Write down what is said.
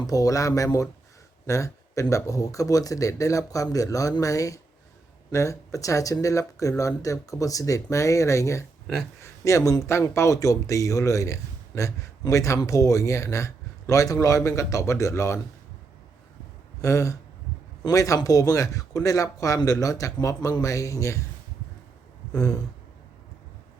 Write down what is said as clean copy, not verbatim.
โพล่าแม่มด นะเป็นแบบโอ้โหขบวนเสด็จได้รับความเดือดร้อนไหม นะประชาชนได้รับเดือดร้อนจากขบวนเสด็จไหมอะไรเงี้ยนะเนี่ยมึงตั้งเป้าโจมตีเขาเลยเนี่ยนะมึงไปทำโพลอย่างเงี้ยนะร้อยทั้งร้อยมันก็ตอบว่าเดือดร้อน เออ มึงไม่ทำโพลมั้งไงคุณได้รับความเดือดร้อนจากม็อบมั้งไหมอย่างเงี้ย เออ